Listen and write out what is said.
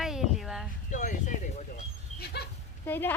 อีหลีว่ะ เจ้าว่าสิใส่ได้บ่เจ้าว่า ใส่ได้